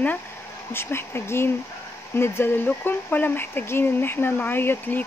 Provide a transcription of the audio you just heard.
مش محتاجين نتذلل لكم ولا محتاجين ان إحنا نعيط ليكم.